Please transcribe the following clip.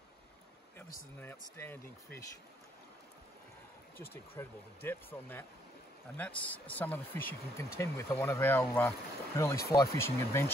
Now this is an outstanding fish. Just incredible, the depth on that. And that's some of the fish you can contend with on one of our Hurley's Fly Fishing Adventures.